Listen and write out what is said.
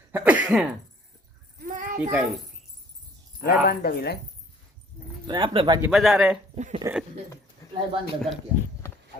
ઠીક આવી. લઈ બાંધવી લઈ. આપણે ભાગી બજારે. લઈ બાંધ ધરતી.